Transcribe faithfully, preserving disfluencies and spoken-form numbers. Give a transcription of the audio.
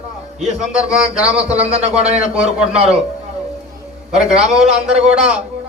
ఈ సందర్భంగా గ్రామస్తులందరినీ కూడా నేను కోరుకుంటున్నారు. మరి గ్రామంలో అందరూ కూడా.